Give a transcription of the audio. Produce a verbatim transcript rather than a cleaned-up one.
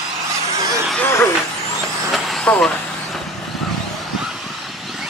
Three, four.